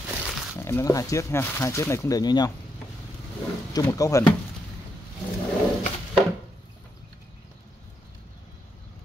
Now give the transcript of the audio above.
Em đang có hai chiếc ha, hai chiếc này cũng đều như nhau, chung một cấu hình.